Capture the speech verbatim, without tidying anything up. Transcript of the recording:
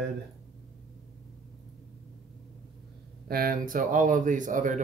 And so all of these other